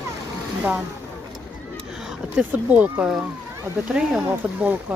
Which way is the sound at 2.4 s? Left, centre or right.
Right.